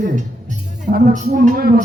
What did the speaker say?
আপনার কোন।